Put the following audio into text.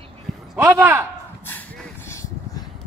Όπα!